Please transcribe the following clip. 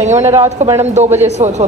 वरना रात को मैडम 2 बजे सो।